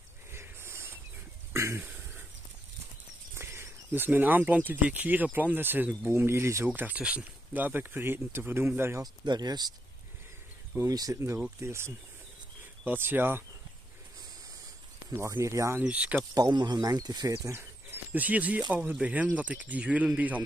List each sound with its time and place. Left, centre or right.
0.3 s a sound: right
1.5 s throat clearing: right
1.8 s a sound: right
3.3 s speech: right
6.7 s speech: right
9.0 s speech: right
10.9 s speech: right
11.6 s speech: right
15.0 s speech: right
15.8 s speech: centre
16.3 s speech: right
18.1 s speech: right